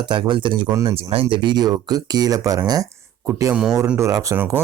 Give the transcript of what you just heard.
தகவல் தெரிஞ்சுக்கணும்னு நினச்சிங்கன்னா இந்த வீடியோவுக்கு கீழே பாருங்கள், குட்டியாக மோருன்ற ஒரு ஆப்ஷன் இருக்கும்.